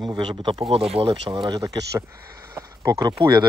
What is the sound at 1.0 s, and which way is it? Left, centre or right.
Speech, right.